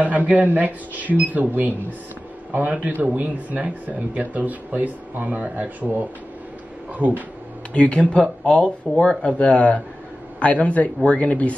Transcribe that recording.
I'm gonna next choose the wings. I want to do the wings next and get those placed on our actual hoop. You can put all four of the items that we're going to be